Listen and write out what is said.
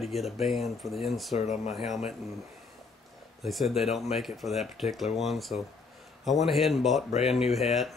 To get a band for the insert on my helmet, and they said they don't make it for that particular one, so I went ahead and bought a brand new hat.